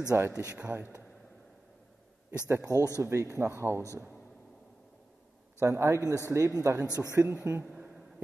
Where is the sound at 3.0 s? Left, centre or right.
Right.